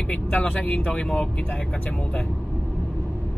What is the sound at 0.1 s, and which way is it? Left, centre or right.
Speech, left.